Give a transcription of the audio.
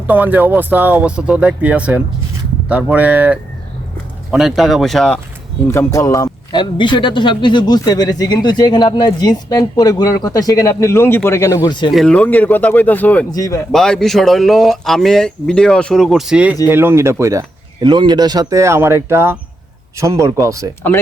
বর্তমান যে অবস্থা তো দেখতেই আছেন। তারপরে অনেক টাকা পয়সা ইনকাম করলাম। হ্যাঁ, বিষয়টা তো সবকিছু বুঝতে পেরেছি, কিন্তু যেখানে আপনার জিন্স প্যান্ট পরে ঘোরার কথা সেখানে আপনি লুঙ্গি পরে কেন ঘুরছেন? এই লুঙ্গির কথা কইতাছুন? জি ভাই। ভাই, বিষয়টা হইলো আমি ভিডিও শুরু করছি এই লুঙ্গিটা পইরা। এই লুঙ্গিটার সাথে আমার একটা সম্পর্ক আছে। আমরা।